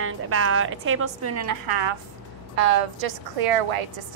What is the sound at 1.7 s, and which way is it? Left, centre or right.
Speech, right.